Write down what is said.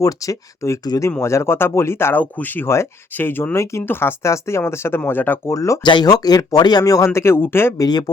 করছে। তো একটু যদি মজার কথা বলি তারাও খুশি হয়, সেই জন্যই কিন্তু হাসতে হাসতেই আমাদের সাথে মজাটা করলো। যাই হোক, এরপরই আমি ওখান থেকে উঠে বেরিয়ে।